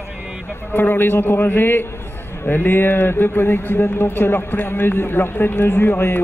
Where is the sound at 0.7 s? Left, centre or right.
Left.